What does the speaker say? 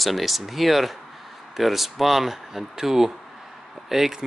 Is in here. There is 1 and 2 8